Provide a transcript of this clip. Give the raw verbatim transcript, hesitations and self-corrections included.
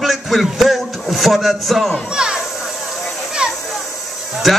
Public will vote for that song.